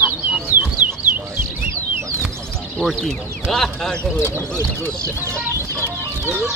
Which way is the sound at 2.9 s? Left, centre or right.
Centre.